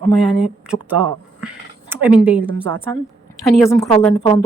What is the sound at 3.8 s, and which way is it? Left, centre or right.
Speech, centre.